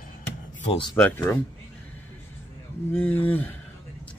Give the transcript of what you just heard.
Full spectrum.